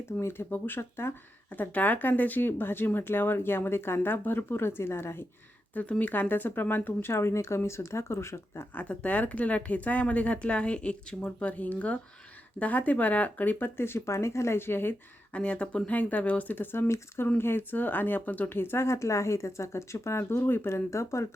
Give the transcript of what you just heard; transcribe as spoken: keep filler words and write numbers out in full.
तुम्ही इथे बघू शकता. आता डाळ कांद्याची भाजी म्हटल्यावर यामध्ये कांदा भरपूरच येणार आहे, तर तुम्ही कांद्याचं प्रमाण तुमच्या आवडीने कमीसुद्धा करू शकता. आता तयार केलेला ठेचा यामध्ये घातला आहे. एक चिमूटभर हिंग, दहा ते बारा कढीपत्त्याची पाने घालायची आहेत आणि आता पुन्हा एकदा व्यवस्थित असं मिक्स करून घ्यायचं आणि आपण जो ठेचा घातला आहे त्याचा कच्चेपणा दूर होईपर्यंत परतून.